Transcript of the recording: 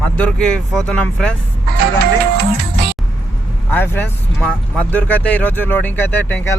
మద్దూరుకి పోతున్నాం ఫ్రెండ్స్, చూడండి. Hi friends, మద్దూరుకి అయితే ఈరోజు లోడింగ్ అయితే టెంకాయలు.